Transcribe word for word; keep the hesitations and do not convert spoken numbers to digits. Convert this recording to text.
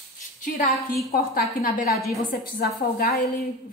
tirar aqui, cortar aqui na beiradinha e você precisar folgar, ele